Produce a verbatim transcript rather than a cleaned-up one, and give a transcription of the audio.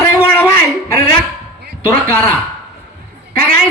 আরে বড় ভাই। আরে রাখ, তোরা কারা? কাকা।